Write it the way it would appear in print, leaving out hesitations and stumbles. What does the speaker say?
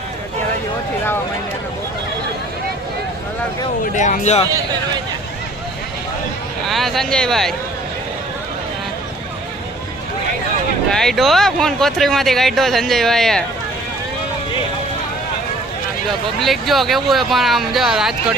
અત્યારે હજી ઓછી લાવવા માંડી. અમે બપોરે કલર કેવો ઉડે આમ જો. હા સંજયભાઈ, ગાઈડો ફોન કોથળીમાંથી ગાઈડો સંજયભાઈ. આમ જો પબ્લિક જો કેવું હોય, પણ આમ જો રાજકોટ.